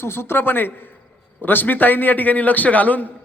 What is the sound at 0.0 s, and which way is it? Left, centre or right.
A man's voice, left.